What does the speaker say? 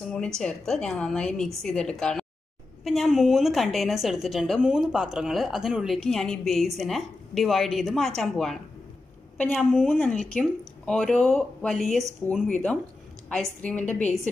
കൂടി ചേർത്ത് ഞാൻ നന്നായി മിക്സ് ചെയ്തെടുക്കുകയാണ്. ഇപ്പം ഞാൻ 3 കണ്ടെയ്നേഴ്സ് എടുത്തിട്ടുണ്ട്, 3 പാത്രങ്ങൾ. അതിനുള്ളിലേക്ക് ഞാൻ ഈ ബേസിനെ ഡിവൈഡ് ചെയ്ത് മാറ്റാൻ പോവാണ്. അപ്പം ഞാൻ മൂന്നെണ്ണിലേക്കും ഓരോ വലിയ സ്പൂൺ വീതം ഐസ്ക്രീമിന്റെ ബേസ്.